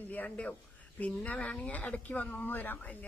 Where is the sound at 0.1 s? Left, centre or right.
Left.